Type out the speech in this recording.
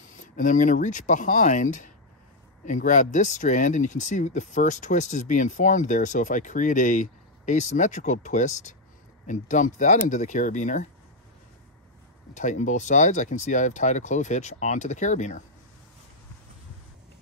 And then I'm going to reach behind and grab this strand, and you can see the first twist is being formed there. So if I create a asymmetrical twist and dump that into the carabiner, tighten both sides, I can see I have tied a clove hitch onto the carabiner.